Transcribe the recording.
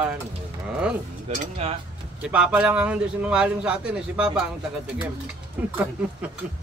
Ganun. Ganun nga. Si Papa lang ang hindi sinungaling sa atin eh. Si Papa ang taga-tikim.